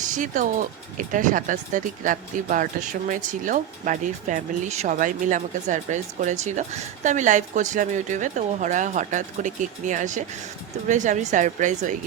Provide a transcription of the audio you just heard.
তো এটা 27 তারিখ রাত্রি 12টার সময় ছিল। বাড়ির ফ্যামিলি সবাই মিলে আমাকে সারপ্রাইজ করেছিল। তো আমি লাইভ করছিলাম ইউটিউবে, তো ওরা হঠাৎ করে কেক নিয়ে আসে, তো বেশ আমি সারপ্রাইজ হয়ে।